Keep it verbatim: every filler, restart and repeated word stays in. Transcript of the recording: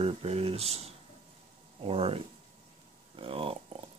Purpose or uh,